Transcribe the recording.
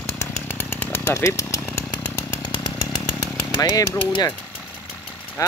Rất là vip. Máy êm ru nha.